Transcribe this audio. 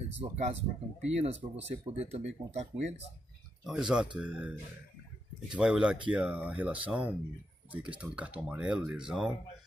Deslocados para Campinas, para você poder também contar com eles? Não, exato. A gente vai olhar aqui a relação, ver questão de cartão amarelo, lesão.